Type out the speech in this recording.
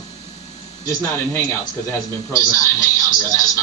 Just not in Hangouts because it hasn't been programmed. Just not in Hangouts because it hasn't.